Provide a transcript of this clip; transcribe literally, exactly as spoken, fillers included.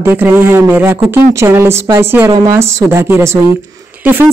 देख रहे हैं मेरा cooking channel spicy aroma Sudha की रसोई। टिफिन।